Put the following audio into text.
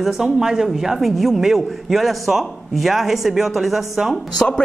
Mas eu já vendi o meu e olha só, já recebeu a atualização. Só para